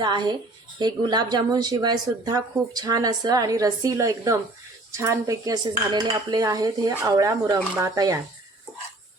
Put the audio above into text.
आहे. हे गुलाबजामुन शिवाय सुद्धा खूप छान असं आणि रसीलं एकदम छानपैकी असे झालेले आपले आहेत हे आवळा मुरंबा तयार.